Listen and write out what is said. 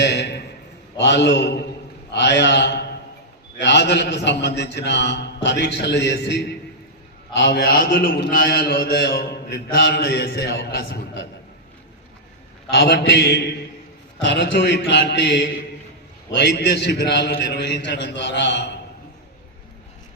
వాళ్ళు ఆయా వ్యాధులకు సంబంధించిన పరీక్షలు చేసి ఆ వ్యాధులు ఉన్నాయా లేదో నిర్ధారణ చేసే అవకాశం ఉంటుంది. కాబట్టి తరచూ ఇట్లాంటి వైద్య శిబిరాలు నిర్వహించడం ద్వారా.